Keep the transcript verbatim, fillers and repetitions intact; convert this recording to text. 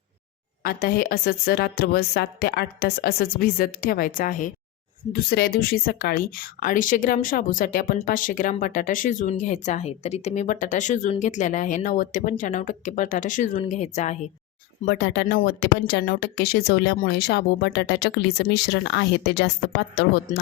आता हे असंच रात्रभर सात ते आठ तास असंच भिजत ठेवायचं आहे. दुसऱ्या दिवशी सकाळी अडीचशे ग्राम शाबूसाठी आपण पाचशे ग्राम बटाटा शिजवून घ्यायचा आहे. तर इथे मी बटाटा शिजवून घेतलेला आहे. नव्वद ते पंच्याण्णव टक्के बटाटा शिजवून घ्यायचा आहे. बटाटा नव्वद ते पंच्याण्णव टक्के शिजवल्यामुळे शाबू बटाटा चकलीचं मिश्रण आहे ते जास्त पातळ होत नाही.